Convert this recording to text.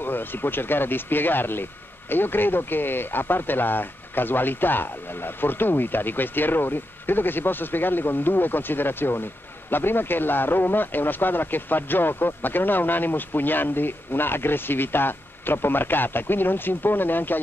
Si può cercare di spiegarli e io credo che, a parte la casualità, la fortuita di questi errori, credo che si possa spiegarli con due considerazioni. La prima è che la Roma è una squadra che fa gioco, ma che non ha un animus pugnandi, una aggressività troppo marcata, e quindi non si impone neanche agli